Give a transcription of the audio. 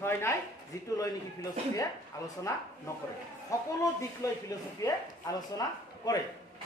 নাই যিটো লৈ নেকি ফিলচফিয়ে আলোচনা নকৰে। সকলো দিশ লৈ ফিলচফিয়ে আলোচনা কৰে।